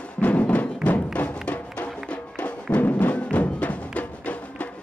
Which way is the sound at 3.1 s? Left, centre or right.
Left.